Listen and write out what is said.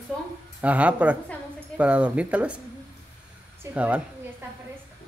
Ajá, para dormir tal vez. Sí, Cabal. Y está fresco.